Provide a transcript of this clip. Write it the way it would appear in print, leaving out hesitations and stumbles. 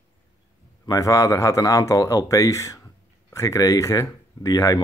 Mijn vader had een aantal LP's gekregen die hij